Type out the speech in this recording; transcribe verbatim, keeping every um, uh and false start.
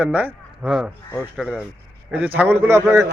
না? হ্যাঁ। অনুষ্ঠানে দেন। এই যে ছাগলগুলো আপনাকে।